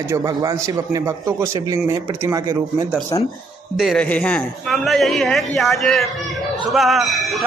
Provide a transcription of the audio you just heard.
जो भगवान शिव अपने भक्तों को शिवलिंग में प्रतिमा के रूप में दर्शन दे रहे हैं। मामला यही है कि आज सुबह उठा।